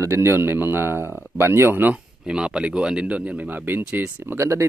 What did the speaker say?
Din yun, may mga banyo, no? May mga paliguan din doon, yan, may mga benches. Maganda din.